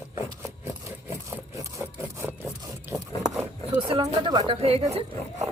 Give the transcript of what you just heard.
সর্ষে লঙ্কাটা বাটা হয়ে গেছে।